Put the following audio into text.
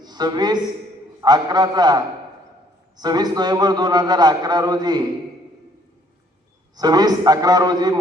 26/11चा 26 November 2011 रोजी, 26/11 रोजी.